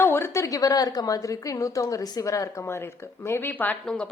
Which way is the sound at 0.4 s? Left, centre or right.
Left.